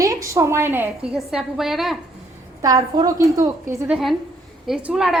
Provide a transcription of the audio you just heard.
অনেক সময় নেয়, ঠিক আছে আপু ভাইয়ারা। তারপরও কিন্তু এই যে দেখেন এই চুলাটা।